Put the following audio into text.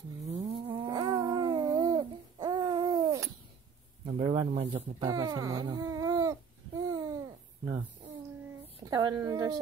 Number one, man joke ni Papa sa mo, ano? No. Katawan daw.